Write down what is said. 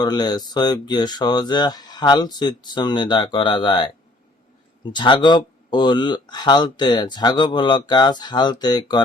করলে সৈবকে সহজে হাল সুইতসুমনিদা করা যায়। ঝাগব উল হালতে, ঝাগব হলো কাজ, হালতে করা।